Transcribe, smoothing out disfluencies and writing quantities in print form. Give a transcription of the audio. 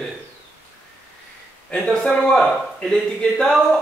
En tercer lugar, el etiquetado.